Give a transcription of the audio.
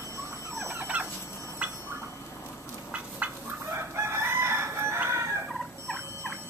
(no speech)